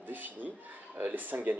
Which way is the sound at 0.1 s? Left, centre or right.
Right.